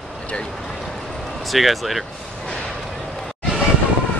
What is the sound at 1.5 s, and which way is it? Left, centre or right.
Speech, centre.